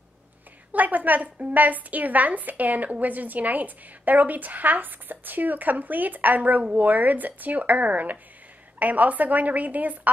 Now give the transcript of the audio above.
Like with most events in Wizards Unite, there will be tasks to complete and rewards to earn. I am also going to read these.